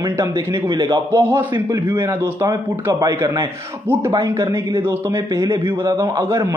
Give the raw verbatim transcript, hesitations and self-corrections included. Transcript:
Momentum देखने को मिलेगा। बहुत सिंपल व्यू है ना दोस्तों, हमें पुट का बाई करना है। पुट बाइंग करने के लिए दोस्तों मैं पहले व्यू बताता हूं, अगर।